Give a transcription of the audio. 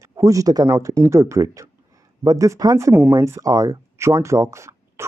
which they cannot interpret. But these fancy movements are joint locks.